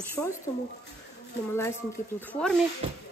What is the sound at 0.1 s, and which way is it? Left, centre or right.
Speech, centre.